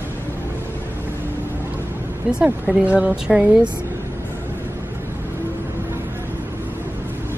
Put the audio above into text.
These are pretty little trays.